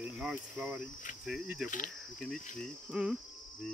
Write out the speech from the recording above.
Now it's flowering. It's edible. You can eat the.